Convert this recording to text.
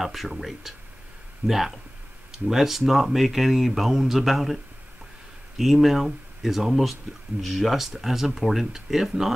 Capture rate. Now, let's not make any bones about it. Email is almost just as important, if not